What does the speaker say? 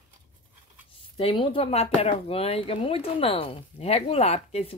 Tem muita matéria orgânica, muito não, regular, porque se